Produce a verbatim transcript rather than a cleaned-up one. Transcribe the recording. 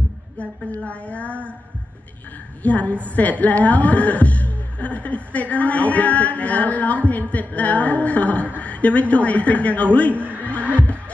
ยันเป็นไรอ่ะ ยันเสร็จแล้ว เสร็จอะไร ร้องเพลงเสร็จแล้ว ยันร้องเพลงเสร็จแล้ว ยังไม่จบ ทำไมเป็นอย่าง เอาเฮ้ย